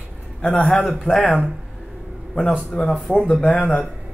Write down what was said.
And I had a plan when I formed the band that.